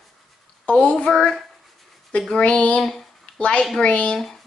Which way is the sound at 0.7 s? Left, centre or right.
Left.